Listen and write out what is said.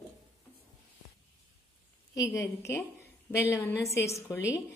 ಈಗ ಇದಕ್ಕೆ ಬೆಲ್ಲವನ್ನು ಸೇರಿಸ್ಕೊಳ್ಳಿ.